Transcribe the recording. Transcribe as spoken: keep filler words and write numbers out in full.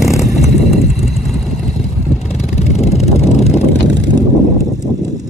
(no speech)